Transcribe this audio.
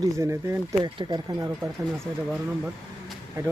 ডিজাইনের। দেখেন তো একটা কারখানা, আরও কারখানা আছে, এটা 12 নম্বর। এটা।